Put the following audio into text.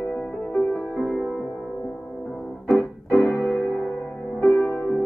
(no speech)